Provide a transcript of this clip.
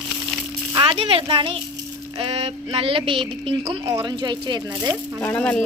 ആദ്യം വരുന്നതാണ് നല്ല ബേബി പിങ്കും ഓറഞ്ചും ആയിട്ട് വരുന്നത്. കാണാൻ നല്ല.